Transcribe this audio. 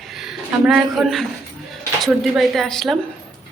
আমরা এখন ছর্দি বাড়িতে আসলাম।